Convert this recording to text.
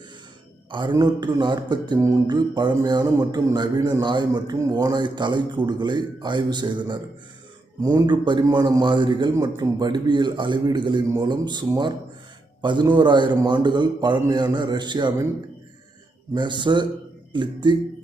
643 பழமையான மற்றும் நவீன நாய் மற்றும் ஓநாய் தலைக்கூடுகளை ஆய்வு செய்தனர். மூன்று பரிமாண மாதிரிகள் மற்றும் வடிவியல் அளவீடுகளின் மூலம் சுமார் 11,000 ஆண்டுகள் பழமையான ரஷ்யாவின் மெசோலித்திக்.